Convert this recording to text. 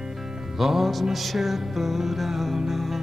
The Lord's my shepherd, I'll not.